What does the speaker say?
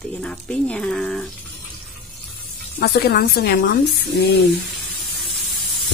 Matiin apinya. Masukin langsung ya, Moms. Nih.